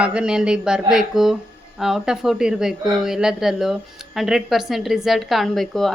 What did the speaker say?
ಮಗನಲ್ಲಿ ಬರಬೇಕು, out of out ಇರಬೇಕು, ಎಲ್ಲದರಲ್ಲೂ 100% ರಿಸಲ್ಟ್ ಕಾಣಬೇಕು.